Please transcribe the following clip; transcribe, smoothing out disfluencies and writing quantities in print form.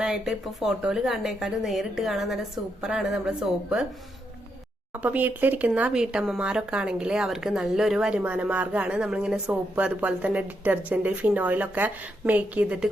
ആയിട്ട് ഇപ്പോൾ ഫോട്ടോയിൽ കാണുന്നേക്കാളും നേരിട്ട് കാണാൻ നല്ല സൂപ്പറാണ് നമ്മുടെ സോപ്പ്. അപ്പോൾ വീട്ടിലിരിക്കുന്ന വീട്ടമ്മമാരൊക്കെ ആണെങ്കിൽ അവർക്ക് നല്ലൊരു വരുമാന മാർഗ്ഗമാണ് നമ്മളിങ്ങനെ സോപ്പ് അതുപോലെ തന്നെ ഡിറ്റർജൻറ്റ് ഫിനോയിലൊക്കെ മേക്ക് ചെയ്തിട്ട്.